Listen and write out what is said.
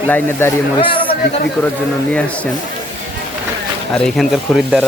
লাইনে দাঁড়িয়ে মরিচ বিক্রি করার জন্য নিয়ে আসছেন। আর এখানকার খরিদ্দার।